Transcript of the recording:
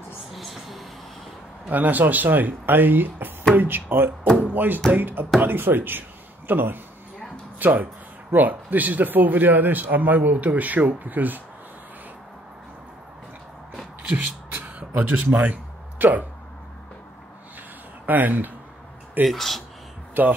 And as I say, a fridge, I always need a bloody fridge, don't I? Yeah. So, right, this is the full video of this. I may well do a short because I just may. So, and it's the